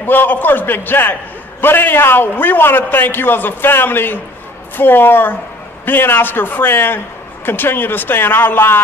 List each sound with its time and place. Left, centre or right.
0.0 s a man's voice: left